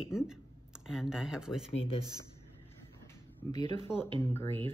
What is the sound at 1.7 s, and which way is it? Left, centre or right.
Speech, left.